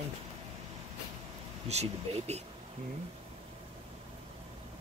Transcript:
You see the baby? Hmm?